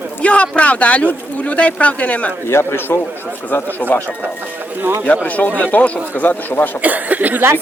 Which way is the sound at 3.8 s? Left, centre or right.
Left.